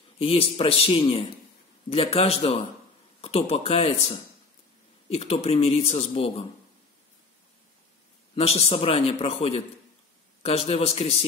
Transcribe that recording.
И есть прощение для каждого, кто покается и кто примирится с Богом. Наше собрание проходит каждое воскресенье.